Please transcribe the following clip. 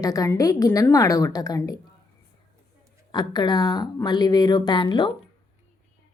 పెట్టకండి, గిన్నెను మాడగొట్టకండి. అక్కడ మళ్ళీ వేరే ప్యాన్లో.